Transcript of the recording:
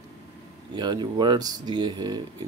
यहाँ जो वर्ड्स दिए हैं।